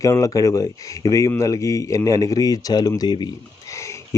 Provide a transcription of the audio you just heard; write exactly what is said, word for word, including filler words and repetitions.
കഴിവ് ഇവയും നൽകി എന്നെ അനുഗ്രഹിച്ചാലും ദേവി.